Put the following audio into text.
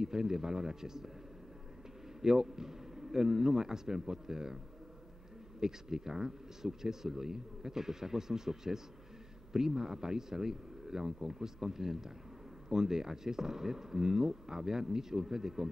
Indiferent de valoarea acestora. Eu numai astfel îmi pot explica succesul lui, că totuși a fost un succes, prima apariție a lui la un concurs continental, unde acest atlet nu avea niciun fel de